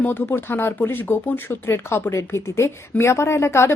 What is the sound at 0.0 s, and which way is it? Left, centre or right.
Speech, left.